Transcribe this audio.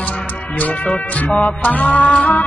อยู่สุดขอบฟ้า